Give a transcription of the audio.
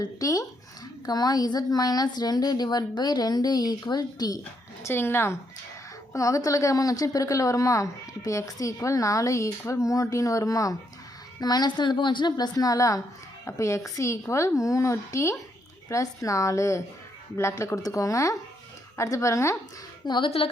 D comma Z minus 2 divide by 2 equal D. சரிங்களா? இப்போ வகுத்தில் இருக்கிற வச்சு பெருக்கல் வருமா? இப்போ X equal 4 equal 3 டின்னு வருமா? இந்த மைனஸ் இந்த பக்கம் வந்துச்சுன்னா ப்ளஸ் நாலா? அப்போ X equal 3 D plus 4 பிளாக்ல கொடுத்துக்கோங்க. அடுத்து பாருங்கள், உங்கள் வகுத்தில்.